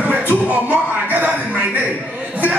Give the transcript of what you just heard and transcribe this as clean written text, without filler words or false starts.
Where two or more are gathered in my name, there.